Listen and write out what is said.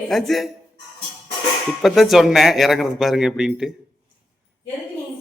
ஆச்சு, இப்பதான் சொன்னேன் இறங்குறது பாருங்க எப்படின்ட்டு. எதுக்கு நீங்க?